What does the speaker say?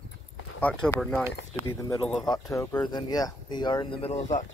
October 9th to be the middle of October, then yeah, we are in the middle of October.